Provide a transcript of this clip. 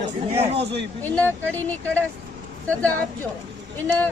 એને કડીની કડા સજા આપજો. એને.